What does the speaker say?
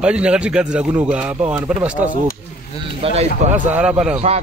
Pachi ndakatigadzira kunoku apa vanhu pane mastars over. Pakaipa. Pakazara panapa.